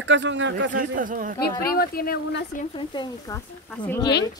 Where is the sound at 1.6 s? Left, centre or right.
Left.